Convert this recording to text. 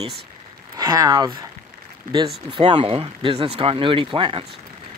Have formal business continuity plans.